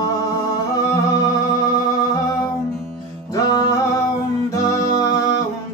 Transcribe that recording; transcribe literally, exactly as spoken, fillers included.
Down, down, down.